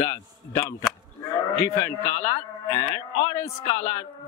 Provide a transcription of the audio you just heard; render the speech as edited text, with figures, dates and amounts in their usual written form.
Dump truck, different color and orange color.